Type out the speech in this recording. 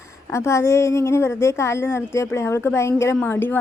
അപ്പോൾ അത് കഴിഞ്ഞ് ഇങ്ങനെ വെറുതെ കാലിൽ നിർത്തിയപ്പോഴേ അവൾക്ക് ഭയങ്കര മടി.